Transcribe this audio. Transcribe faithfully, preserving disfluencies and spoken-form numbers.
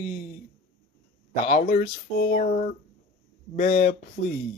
dollars for? Man, please.